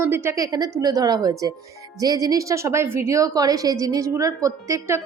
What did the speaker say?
মন্দিরটাকে এখানে তুলে ধরা হয়েছে। যে জিনিসটা সবাই ভিডিও করে সেই জিনিসগুলোর প্রত্যেকটা।